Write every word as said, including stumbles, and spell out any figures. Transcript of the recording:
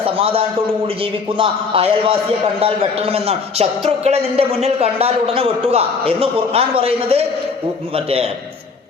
സമാധാനത്തോടു കൂടി ജീവിക്കുന്ന അയൽവാസിയെ കണ്ടാൽ വെട്ടണമെന്നാണ്. ശത്രുക്കളെ നിന്റെ മുന്നിൽ കണ്ടാൽ ഉടനെ വെട്ടുക എന്ന് ഖുർആൻ പറയുന്നത്. മറ്റേ.